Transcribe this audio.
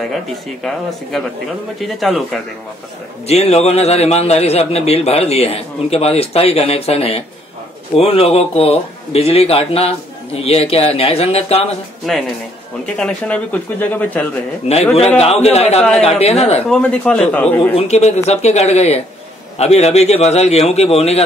आएगा डीसी का और सिंगल बत्ती का, तो वो चीजें चालू कर देंगे वापस से। जिन लोगों ने सर ईमानदारी से अपने बिल भर दिए हैं, उनके पास स्थायी कनेक्शन है, उन लोगों को बिजली काटना ये क्या न्याय संगत काम है सर? नहीं नहीं नहीं, उनके कनेक्शन अभी कुछ कुछ जगह पे चल रहे हैं। नहीं, पूरे गांव की लाइट आपने काटी है ना सर, वो मैं दिखवा लेता हूँ। उनकी भी सबके कट गई है। अभी रबी की फसल गेहूं की बोनी का।